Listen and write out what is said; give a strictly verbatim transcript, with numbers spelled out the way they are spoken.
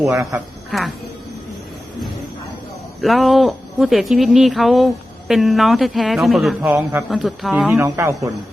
รัวนะครับ ค่ะ แล้วผู้เสียชีวิตนี่เขาเป็นน้องแท้ๆใช่ไหมคะ น้องคนสุดท้องครับ คนสุดท้อง มีพี่น้องเก้าคน